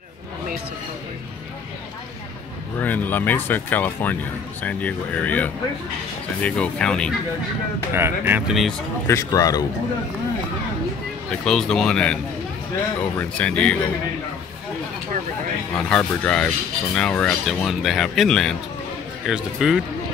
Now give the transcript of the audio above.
We're in La Mesa, California, San Diego area, San Diego County, at Anthony's Fish Grotto. They closed the one end over in San Diego on Harbor Drive. So now we're at the one they have inland. Here's the food.